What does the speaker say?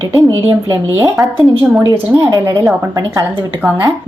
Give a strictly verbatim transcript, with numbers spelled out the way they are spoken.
விட்டுட்டு மீடியம் ஃப்ளேம்லயே பத்து நிமிஷம் மூடி வச்சிருங்க. இடையில இடையில ஓப்பன் பண்ணி கலந்து விட்டுக்கோங்க.